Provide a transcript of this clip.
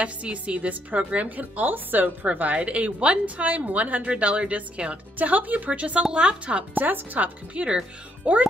FCC, this program can also provide a one-time $100 discount to help you purchase a laptop, desktop computer, or